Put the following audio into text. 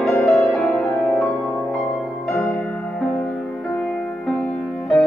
(no speech)